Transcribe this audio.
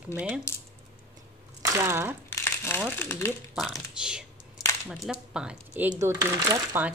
में 4 और ये 5, मतलब 5, 1 2 3 4 5।